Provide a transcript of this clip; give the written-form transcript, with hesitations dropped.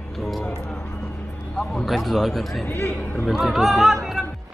तो उनका इंतज़ार करते हैं, फिर मिलते हैं थोड़ी देर।